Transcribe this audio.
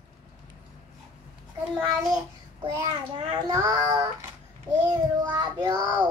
ကနၤလံ ကွဲးအနၤနီၤ မ့ၢ်ရူအဘျီ